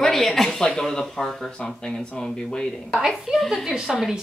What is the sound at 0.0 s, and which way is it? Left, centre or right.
Speech, centre.